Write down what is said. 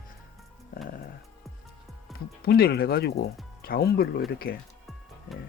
분해를 해가지고 자원별로 이렇게.